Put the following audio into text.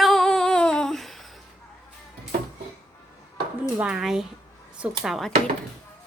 วุ่นวายศุกร์เสาร์อาทิตย์